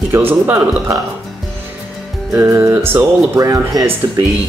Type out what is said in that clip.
He goes on the bottom of the pile. So all the brown has to be